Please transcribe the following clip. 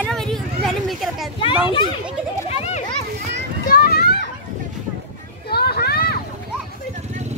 मैंने मिलकर रखा है बाउंटी।